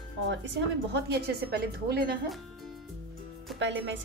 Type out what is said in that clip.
और इसे हमें बहुत ही अच्छे से पहले धो लेना है। तो पहले मैं इसे